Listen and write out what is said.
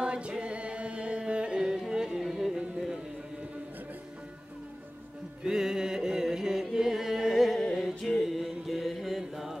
བྱིན་གྱིས་བརླབས།